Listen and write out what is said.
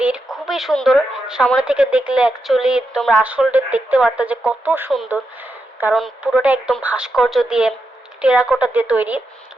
খুবই সুন্দর। সামনে থেকে দেখলে অ্যাকচুয়ালি তোমরা আসলটা দেখতে পারতো যে কত সুন্দর, কারণ পুরোটা একদম ভাস্কর্য দিয়ে টেরাকোটা দিয়ে তৈরি।